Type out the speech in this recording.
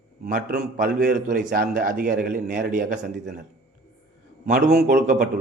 மற்றும் பல்வேறு துறை சார்ந்த அதிகாரிகளை நேரடியாக சந்தித்தனர். மனுவும் கொடுக்கப்பட்டுள்ளது.